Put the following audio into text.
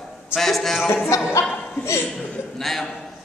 Passed out on the floor. Now,